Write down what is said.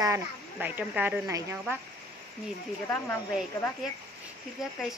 Này, 700k đơn này nha các bác. Nhìn thì các bác mang về các bác ghép, thiết ghép cây.